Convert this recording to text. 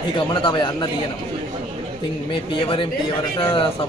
මේ ගමන තව යන්න තියෙනවා. ඉතින් මේ පියවරෙන් පියවරට.